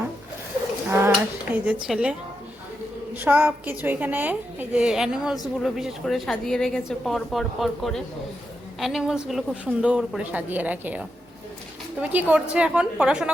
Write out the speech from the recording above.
আর এই যে ছেলে সব কিছু এখানে এই যে অ্যানিমালসগুলো বিশেষ করে সাজিয়ে রেখেছে পর পর পর করে। অ্যানিমালসগুলো খুব সুন্দর করে সাজিয়ে রাখে ও। তুমি কি করছে এখন? পড়াশোনা?